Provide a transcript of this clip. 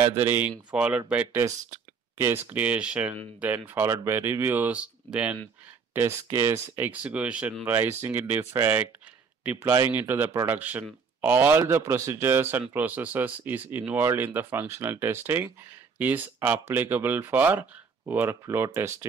Gathering, followed by test case creation, then followed by reviews, then test case execution, raising a defect, deploying into the production. All the procedures and processes is involved in the functional testing is applicable for workflow testing.